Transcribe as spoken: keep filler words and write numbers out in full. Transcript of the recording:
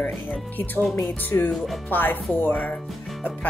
And he told me to apply for a